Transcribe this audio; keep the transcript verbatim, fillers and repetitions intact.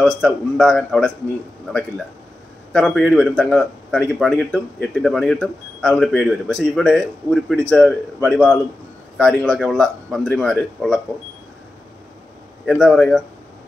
അവസ്ഥ ഉണ്ടാകാൻ അവിടെ ഇനി നടക്കില്ല. കാരണം പേടി വരും, തങ്ങൾ തനിക്ക് പണി കിട്ടും, എട്ടിന്റെ പണി കിട്ടും, അതുകൊണ്ട് പേടി വരും. പക്ഷേ ഇവിടെ ഊരിപ്പിടിച്ച വടിവാളും കാര്യങ്ങളൊക്കെ ഉള്ള മന്ത്രിമാർ ഉള്ളപ്പോൾ എന്താ പറയുക?